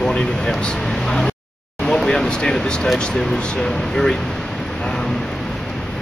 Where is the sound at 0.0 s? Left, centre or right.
Centre.